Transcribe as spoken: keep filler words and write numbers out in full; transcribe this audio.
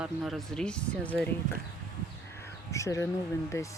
Гарно розрісся за рік. В ширину він десь.